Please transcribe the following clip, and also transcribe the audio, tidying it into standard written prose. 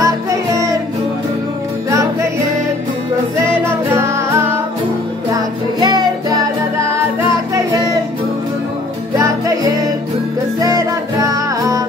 Dacă el nu, nu, nu, dacă el nu, că se la dracu. Dacă el, da, da, da, dacă el nu, nu, nu, dacă el nu, că se la dracu.